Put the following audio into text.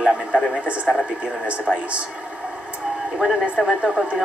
Lamentablemente se está repitiendo en este país. Y bueno, en este momento continuamos.